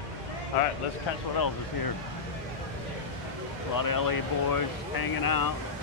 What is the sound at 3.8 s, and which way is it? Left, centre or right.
Speech, left.